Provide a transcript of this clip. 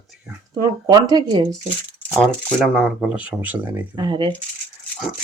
তোমার কণ্ঠে কি হয়েছে? আমার কইলাম না, আমার গলার সমস্যা যায় নাই তো। আরে।